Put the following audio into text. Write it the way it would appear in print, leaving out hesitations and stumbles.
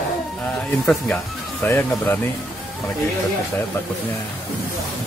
Invest nggak? Saya nggak berani mereka invest ke saya, takutnya.